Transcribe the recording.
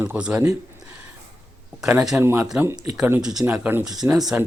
అనుకోవచ్చు. కానీ కనెక్షన్ మాత్రం ఇక్కడ నుంచి ఇచ్చిన అక్కడ నుంచి ఇచ్చిన.